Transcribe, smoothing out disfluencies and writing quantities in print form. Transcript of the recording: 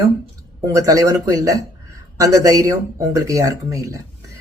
உங்க தலைவனுக்கும் இல்லை, அந்த தைரியம் உங்களுக்கு யாருக்குமே இல்லை.